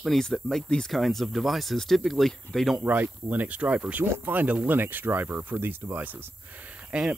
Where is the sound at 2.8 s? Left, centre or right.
Right.